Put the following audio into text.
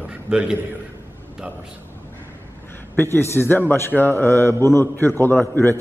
Bölge diyor daha doğrusu. Peki sizden başka bunu Türk olarak üreten